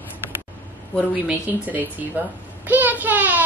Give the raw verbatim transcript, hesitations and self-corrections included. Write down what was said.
What are we making today, Tiva? Pancakes!